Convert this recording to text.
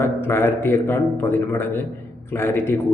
ക്ലാരിറ്റിയേക്കാൾ 10 മടങ്ങ് ക്ലാരിറ്റി.